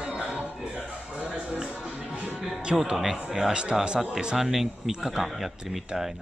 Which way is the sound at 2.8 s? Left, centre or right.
Centre.